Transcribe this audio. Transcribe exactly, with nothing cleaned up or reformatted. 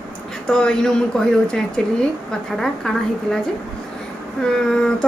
ତ ଇନୁ ମୁଇଁ କହିଦଉଛେଁ ଆକ୍ଚୁଆଲି କଥାଟା କାଣା ହେଇଥିଲା ଯେ। ତ।